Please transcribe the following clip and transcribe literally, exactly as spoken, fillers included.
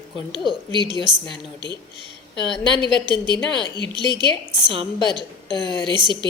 ಮಾಡಿಕೊಂಡು ವೀಡಿಯೋಸ್ನ ನೋಡಿ. ನಾನಿವತ್ತಿನ ದಿನ ಇಡ್ಲಿಗೆ ಸಾಂಬಾರು ರೆಸಿಪಿ.